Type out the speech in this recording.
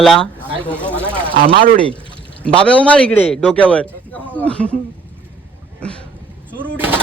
मला मार उडी बाबे, मार इकडे डोक्यावर.